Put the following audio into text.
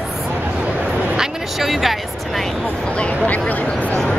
I'm going to show you guys tonight, hopefully. I really hope so.